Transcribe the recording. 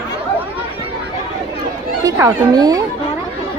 কি খাও তুমি?